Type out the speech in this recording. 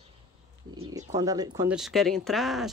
E quando eles querem entrar,